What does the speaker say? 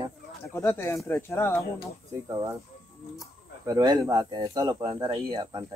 Acordate, entre charadas uno. Sí, cabal. Pero él va, que solo por andar ahí a pantalla.